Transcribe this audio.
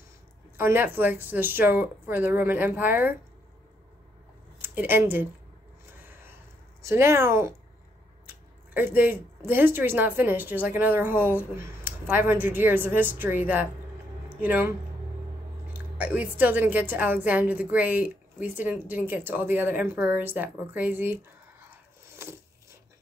On Netflix, the show for the Roman Empire, it ended. So now, the history's not finished. There's like another whole 500 years of history that, you know, we still didn't get to Alexander the Great. We still didn't get to all the other emperors that were crazy.